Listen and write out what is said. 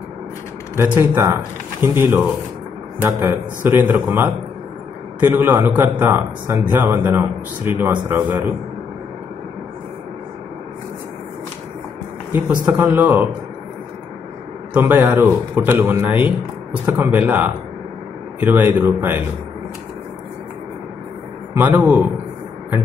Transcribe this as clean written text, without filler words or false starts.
రచయిత హిందీలో డాక్టర్ సురేంద్ర కుమార్, తెలుగులో అనుకర్త సంధ్యావందనం శ్రీనివాసరావు గారు. ఈ పుస్తకంలో 96 పుటలు ఉన్నాయి. పుస్తకం వెల 25 రూపాయలు. మనువు.